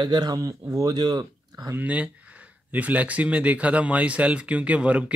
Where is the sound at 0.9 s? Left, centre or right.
Right.